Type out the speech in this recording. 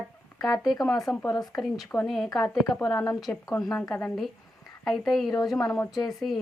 కార్తీక మాసం పురస్కరించుకొని కార్తీక పురాణం చెప్పుకుంటున్నాం కదండి. అయితే ఈరోజు మనం వచ్చేసి